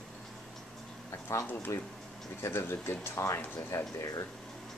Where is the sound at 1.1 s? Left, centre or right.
Left.